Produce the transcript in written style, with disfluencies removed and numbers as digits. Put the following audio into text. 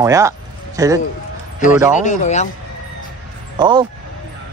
Á. Xe đưa đón. Rồi không? Ô.